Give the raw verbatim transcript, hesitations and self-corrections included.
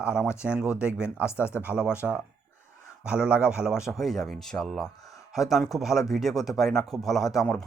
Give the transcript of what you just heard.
আর আমার চ্যানেলগুলো দেখবেন, আস্তে আস্তে ভালোবাসা, ভালো লাগা, ভালোবাসা হয়ে যাবে ইনশাআল্লাহ। হয়তো আমি খুব ভালো ভিডিও করতে পারি না, খুব ভালো হয়তো আমার।